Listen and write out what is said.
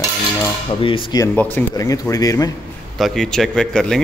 And अभी इसकी unboxing करेंगे थोड़ी देर में, ताकि चेक वेक कर लेंगे।